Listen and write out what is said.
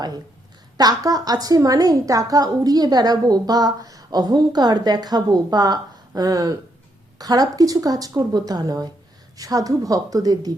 টাকা আছে মানেই টাকা উড়িয়ে বেড়াবো বা অহংকার দেখাবো বা খারাপ কিছু কাজ করব তা নয়। সাধু ভক্তদের দিতে।